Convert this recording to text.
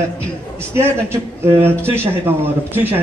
İstəyərdim ki, bütün şəhid anaları, bütün şəhid.